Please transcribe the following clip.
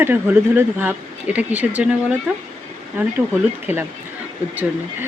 একটা হলুদ হলুদ ভাব, এটা কিসের জন্য বলো তো? এখন একটু হলুদ খেলাম ওর জন্য।